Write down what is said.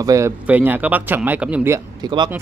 Về nhà các bác chẳng may cắm nhầm điện thì các bác cũng.